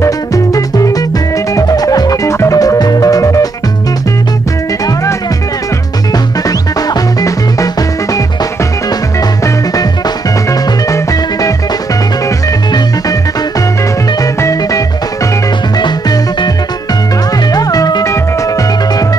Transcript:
(no speech)